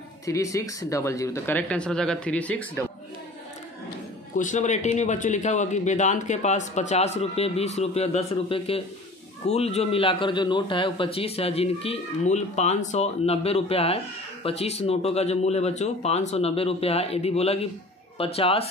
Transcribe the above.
3600। तो correct answer हो जाएगा 36 double. Question number 18 में बच्चों लिखा हुआ कि वेदांत के पास 50 रुपये, 20 रुपये और 10 रुपये के कुल जो मिलाकर जो नोट है वो 25 है, जिनकी मूल्य 590 रुपया है। 25 नोटों का जो मूल्य है बच्चों 590 रुपया है। यदि बोला कि 50।